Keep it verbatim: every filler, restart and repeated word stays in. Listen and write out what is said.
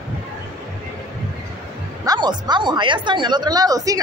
Vamos, vamos, allá están, al otro lado, sigan.